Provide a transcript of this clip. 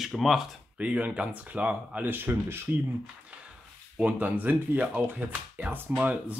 Gemacht, Regeln ganz klar, alles schön beschrieben. Und dann sind wir auch jetzt erstmal